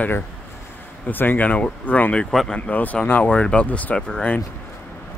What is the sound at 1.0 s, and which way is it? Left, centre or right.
Speech, left.